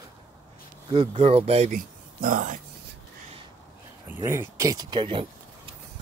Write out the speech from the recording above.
Good girl, baby. All right. Are you ready? Catch it, JoJo.